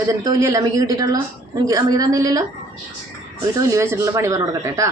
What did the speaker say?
ഇതിന്റെ തൊലിയല്ല അമ്മയ്ക്ക് കിട്ടിയിട്ടുള്ളൂ, എനിക്ക് അമ്മയ്ക്ക് തന്നില്ലല്ലോ. ഈ തൊലി വെച്ചിട്ടുള്ള പണി പറഞ്ഞു കൊടുക്കട്ടെ കേട്ടോ.